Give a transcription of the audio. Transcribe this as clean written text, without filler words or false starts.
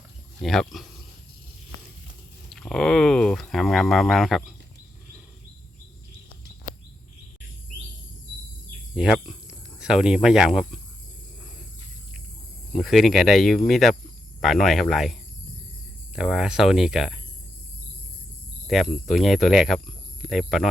นี่ครับ โอ้ งามงามมามาครับ นี่ครับ เสาร์นี้มายามครับ เมื่อคืนนี้ก็ได้อยู่มีแต่ป่าน้อยครับหลาย แต่ว่าเสาร์นี้ก็ แต้มตัวใหญ่ตัวแรกครับ ได้ปลาน้อย